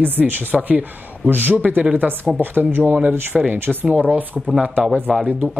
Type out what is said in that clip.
Existe, só que o Júpiter ele está se comportando de uma maneira diferente. Isso no horóscopo natal é válido.